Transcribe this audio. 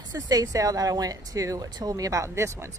Estate sale that I went to told me about this one.